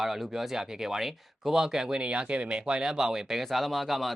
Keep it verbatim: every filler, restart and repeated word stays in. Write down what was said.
တော့လူပြောစရာဖြစ်ခဲ့ပါတယ်။ဂိုးပေါက်ကန်ခွင့်တွေရခဲ့ပေမဲ့ဟွိုင်လန်ပါဝင်ဘယ်ကစားသမားကမှ